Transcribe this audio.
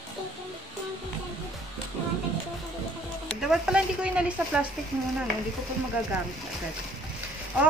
Dapat pala hindi ko inalis sa plastic muna, no? Hindi ko po magagamit agad.